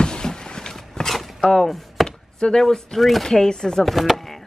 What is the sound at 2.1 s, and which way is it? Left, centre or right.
Chop, left.